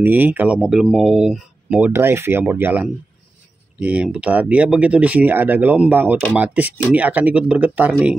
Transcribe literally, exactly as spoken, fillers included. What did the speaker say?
Kalau mobil mau mau drive ya, mau jalan. Nih putar dia begitu di sini ada gelombang, otomatis ini akan ikut bergetar nih.